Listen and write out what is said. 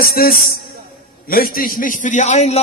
Erstes möchte ich mich für die Einladung.